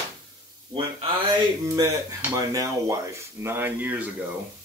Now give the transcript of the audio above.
When I met my now wife 9 years ago,